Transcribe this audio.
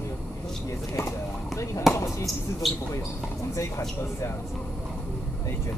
也是黑的啊。所以你可能送了70几次之后就不会有。我们这一款都是这样子，那一卷。